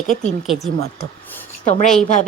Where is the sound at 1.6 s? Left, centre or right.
Left.